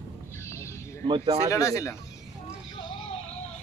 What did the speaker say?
Moitta ছিল না, ছিল।